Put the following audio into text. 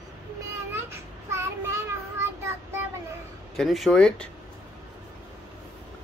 मैंने फायरमैन और डॉक्टर बनाया। Can you show it?